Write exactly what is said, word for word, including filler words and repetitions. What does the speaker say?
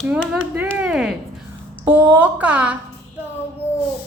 Молодець. Пока.